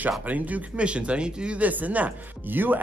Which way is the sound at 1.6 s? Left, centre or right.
Right.